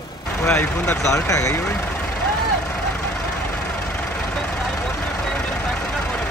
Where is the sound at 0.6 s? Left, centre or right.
Left.